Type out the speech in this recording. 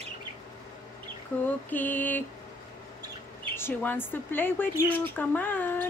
Cookie. She wants to play with you. Come on.